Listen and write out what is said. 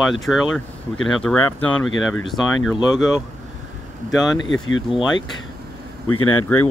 Buy the trailer. We can have the wrap done. We can have your design, your logo done if you'd like. We can add gray.